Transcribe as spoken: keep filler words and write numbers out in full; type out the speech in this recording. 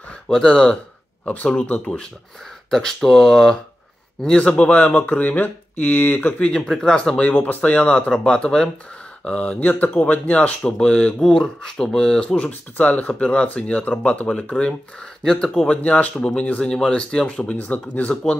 Вот это абсолютно точно. Так что не забываем о Крыме. И, как видим, прекрасно мы его постоянно отрабатываем. Нет такого дня, чтобы ГУР, чтобы службы специальных операций не отрабатывали Крым. Нет такого дня, чтобы мы не занимались тем, чтобы незаконно